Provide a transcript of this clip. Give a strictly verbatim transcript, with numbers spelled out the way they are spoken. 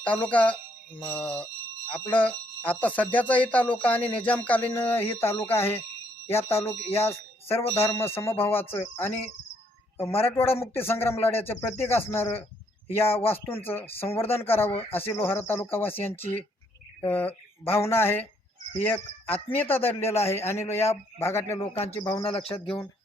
तालुका म, आपलं आता सध्याचाही तालुका आणि निजामकालीन ही तालुका आहे. या तालुक या सर्व धर्म समभावाचं आणि मराठवाडा मुक्ती संग्राम लढ्याचं प्रतीक असणारं या वास्तूंचं संवर्धन करावं अशी लोहारा तालुकावासियांची अ, भावना आहे. ही एक आत्मीयता दडलेलं आहे आणि या भागातल्या लोकांची भावना लक्षात घेऊन.